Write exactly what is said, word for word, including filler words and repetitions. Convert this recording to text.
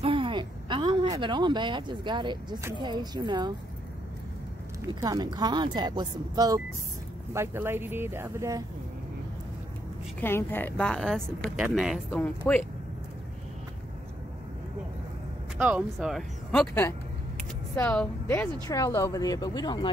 All right, I don't have it on, babe. I just got it just in case, you know, we come in contact with some folks like the lady did the other day. Mm-hmm. She came by us and put that mask on quick. Oh, I'm sorry. Okay. So there's a trail over there, but we don't like.